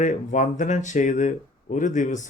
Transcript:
വന്ദനം ചെയ്ത് ഒരു ദിവസം.